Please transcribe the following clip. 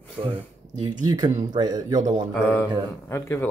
So you can rate it. You're the one rating here. I'd give it.